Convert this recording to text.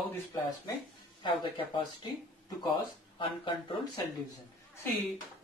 This plasmid have the capacity to cause uncontrolled cell division. See,